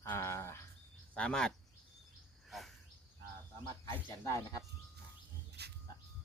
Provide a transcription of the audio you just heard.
สามารถขายแก่นได้นะครับ